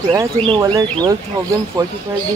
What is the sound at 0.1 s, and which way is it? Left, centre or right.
Speech, centre.